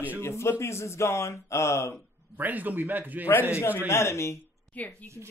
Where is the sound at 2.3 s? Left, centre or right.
Right.